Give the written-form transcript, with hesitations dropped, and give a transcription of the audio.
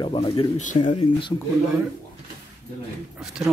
Grabbarna Grus här inne som kollar efter.